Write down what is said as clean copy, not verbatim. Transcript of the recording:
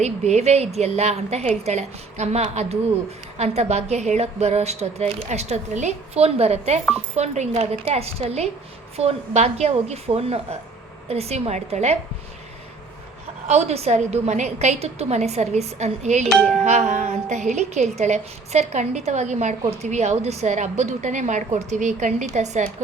ಬೇವೇ ಇದೆಯಲ್ಲ ಅಂತ ಹೇಳ್ತಾಳೆ. ಅಮ್ಮ ಅದು ಅಂತ ಭಾಗ್ಯ ಹೇಳೋಕ್ಕೆ ಬರೋ ಅಷ್ಟೊತ್ತರಲ್ಲಿ ಫೋನ್ ಬರುತ್ತೆ. ಫೋನ್ ರಿಂಗ್ ಆಗುತ್ತೆ. ಅಷ್ಟರಲ್ಲಿ ಭಾಗ್ಯ ಹೋಗಿ ಫೋನ್ ರಿಸೀವ್ ಮಾಡ್ತಾಳೆ. ಹೌದು ಸರ್, ಇದು ಮನೆ ಕೈತುತ್ತು ಮನೆ ಸರ್ವಿಸ್ ಹೇಳಿ. ಹಾಂ ಹಾಂ ಅಂತ ಹೇಳಿ ಕೇಳ್ತಾಳೆ. ಸರ್, ಖಂಡಿತವಾಗಿ ಮಾಡಿಕೊಡ್ತೀವಿ. ಹೌದು ಸರ್, ಹಬ್ಬದ ಊಟನೇ ಮಾಡಿಕೊಡ್ತೀವಿ, ಖಂಡಿತ ಸರ್.